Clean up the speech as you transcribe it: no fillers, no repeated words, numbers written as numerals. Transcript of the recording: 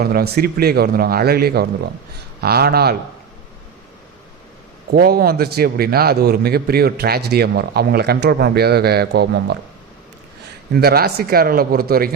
கவர்ந்துருவாங்க, சிரிப்புலேயே கவர்ந்துருவாங்க, அழகுலேயே கவர்ந்துருவாங்க. ஆனால் கோபம் வந்துருச்சு அப்படின்னா அது ஒரு மிகப்பெரிய ஒரு ட்ராஜடியாக மாறும். அவங்கள கண்ட்ரோல் பண்ண முடியாத கோபமாக மாறும். இந்த ராசிக்காரர்களை பொறுத்த வரைக்கும்.